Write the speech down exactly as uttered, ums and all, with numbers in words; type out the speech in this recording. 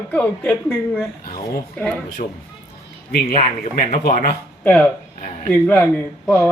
เก้าเจ็ดหนึ่งไหม เอาท่านผู้ชม วิ่งล่างนี่ก็แม่นเนาะพอเนาะ แต่ อ่า วิ่งล่างนี่พ่อ